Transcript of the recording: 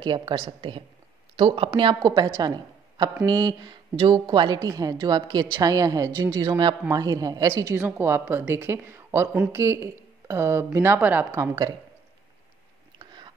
आप कर सकते हैं। तो अपने आप को पहचानें, अपनी जो क्वालिटी है, जो आपकी अच्छाइयाँ हैं, जिन चीज़ों में आप माहिर हैं, ऐसी चीज़ों को आप देखें और उनके बिना पर आप काम करें।